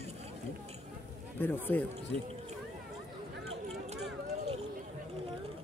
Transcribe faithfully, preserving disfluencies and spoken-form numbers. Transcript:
Pero feo. Sí.